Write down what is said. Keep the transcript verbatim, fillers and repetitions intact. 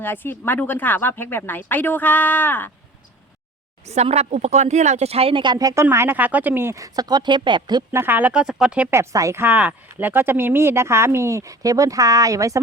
มืออาชีพมาดูกันค่ะว่าแพ็คแบบไหนไปดูค่ะ สำหรับอุปกรณ์ที่เราจะใช้ในการแพ็คต้นไม้นะคะ ก็จะมีสกอตเทปแบบทึบนะคะ แล้วก็สกอตเทปแบบใสค่ะ แล้วก็จะมีมีดนะคะ มี cable tie ไว้สำ